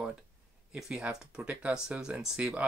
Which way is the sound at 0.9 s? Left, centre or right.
Centre.